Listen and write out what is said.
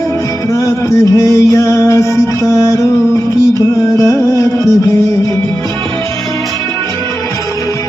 रात है या सितारों की बारात है।